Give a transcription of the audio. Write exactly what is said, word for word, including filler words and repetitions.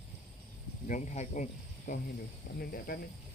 เดี๋ยวผมถ่ายกล้องกล้องให้ดูแป๊บนึงเดี๋ยวแป๊บนึง